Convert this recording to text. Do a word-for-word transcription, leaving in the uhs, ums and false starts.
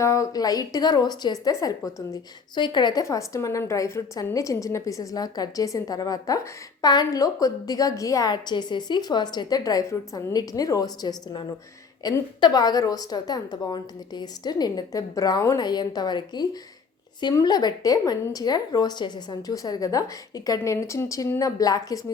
లైట్గా రోస్ట్ చేస్తే సరిపోతుంది. సో ఇక్కడైతే ఫస్ట్ మనం డ్రై ఫ్రూట్స్ అన్నీ చిన్న చిన్న పీసెస్ లాగా కట్ చేసిన తర్వాత ప్యాన్లో కొద్దిగా గీ యాడ్ చేసేసి ఫస్ట్ అయితే డ్రై ఫ్రూట్స్ అన్నిటిని రోస్ట్ చేస్తున్నాను. ఎంత బాగా రోస్ట్ అవుతే అంత బాగుంటుంది టేస్ట్. నేనైతే బ్రౌన్ అయ్యేంత వరకు సిమ్లో పెట్టే మంచిగా రోస్ట్ చేసేసాను. చూసారు కదా, ఇక్కడ నేను చిన్న చిన్న బ్లాక్ కిస్మిస్.